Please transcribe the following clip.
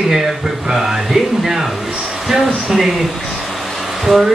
Everybody, now still snakes. For